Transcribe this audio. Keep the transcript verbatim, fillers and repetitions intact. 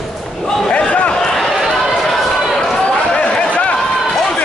Hands up! Hands up! Hold it!